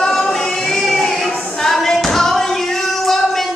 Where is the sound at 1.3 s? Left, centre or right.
Left.